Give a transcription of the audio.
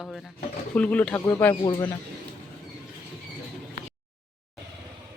হবে না, ফুলগুলো ঠাকুরের পায়ে পড়বে না।